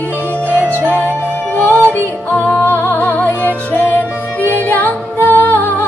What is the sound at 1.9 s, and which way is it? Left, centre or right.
Music, left.